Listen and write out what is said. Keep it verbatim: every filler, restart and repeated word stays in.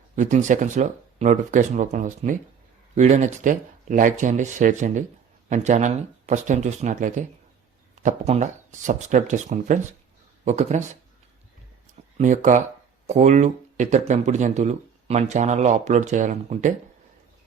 With in సెకండ్స్లో notification రూపంలో వస్తుంది. వీడియో నచ్చితే లైక్ చేయండి, షేర్ చేయండి. మన ఛానల్ని ఫస్ట్ టైం చూస్తున్నట్లయితే తప్పకుండా సబ్స్క్రైబ్ చేసుకోండి friends. Okay friends, మీ యొక్క కోళ్ళు, ఇతర పెంపుడు జంతువులు మన ఛానల్లో అప్లోడ్ చేయాలనుకుంటే.